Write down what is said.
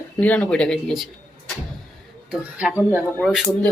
99 টাকায় দিয়েছে। তো এখন দেখো পুরো সন্ধে।